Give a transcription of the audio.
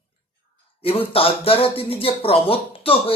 এবং তার দ্বারা তিনি যে প্রমত্ত হয়ে।